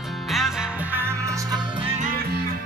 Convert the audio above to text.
As it bends to pick.